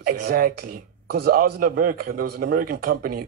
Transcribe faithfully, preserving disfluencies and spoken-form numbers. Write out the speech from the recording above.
Exactly. Because I was in America and there was an American company.